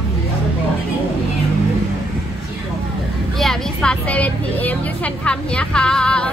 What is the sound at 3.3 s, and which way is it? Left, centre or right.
A woman's voice, centre.